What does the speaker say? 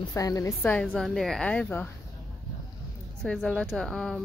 Find any signs on there either. So there's a lot of